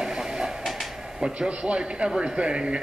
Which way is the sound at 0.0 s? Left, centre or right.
Centre.